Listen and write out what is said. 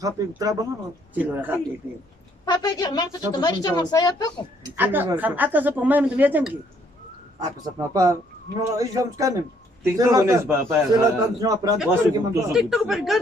Hapi trabajo. Celular hapi. Papaykiqa maqtachata marichaman sayapakun. Aka, qam acaso maymanta yachanki? Acaso papa, ñuqa ishamuchkanim. TikTok nispa payqa. Celular ñuqa TikTok.